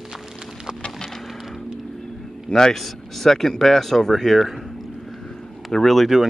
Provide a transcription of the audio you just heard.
Nice second bass over here. They're really doing